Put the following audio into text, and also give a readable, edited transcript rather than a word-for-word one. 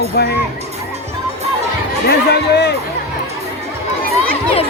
ઊભા હે. બેસ જાજો એ.